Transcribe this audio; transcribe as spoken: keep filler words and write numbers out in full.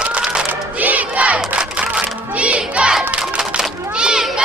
Дикарь! Дикарь! Дикарь!